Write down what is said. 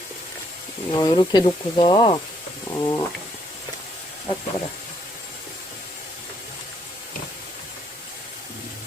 이렇게 놓고서, 아, 뜨거라.